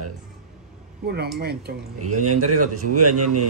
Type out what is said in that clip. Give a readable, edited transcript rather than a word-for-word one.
Kurang mencong. Iya, nyenteri rada suwe ini.